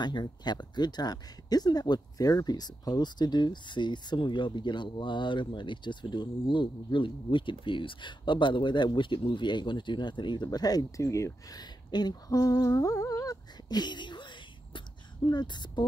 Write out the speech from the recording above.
Here and have a good time. Isn't that what therapy is supposed to do? See, some of y'all be getting a lot of money just for doing little really wicked views. Oh, by the way, that wicked movie ain't going to do nothing either. But hey, do you? Anyway, I'm not spoiled.